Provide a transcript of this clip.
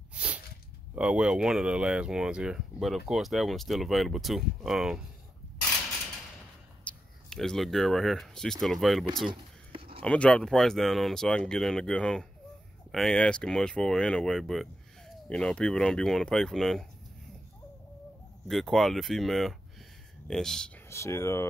Well, one of the last ones here, but of course that one's still available too. This little girl right here, she's still available too. I'm gonna drop the price down on her so I can get in a good home. I ain't asking much for her anyway, but you know, people don't be wanting to pay for nothing. Good quality female, and shit.